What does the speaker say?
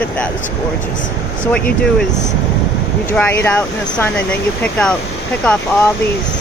Look at that, it's gorgeous. So what you do is you dry it out in the sun and then you pick off all these.